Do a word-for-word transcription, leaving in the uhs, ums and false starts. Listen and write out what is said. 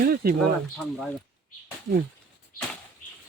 สีม่วง ทำไร อืม.